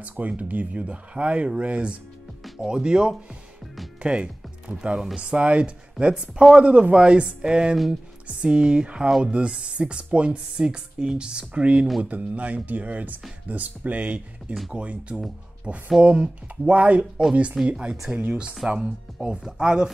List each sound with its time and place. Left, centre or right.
0.0 s speech: right; by 19.9 s centre